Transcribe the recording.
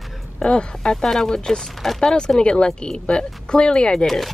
Ugh, I thought I was going to get lucky, but clearly I didn't.